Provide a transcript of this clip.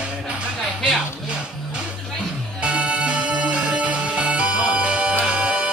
(no speech)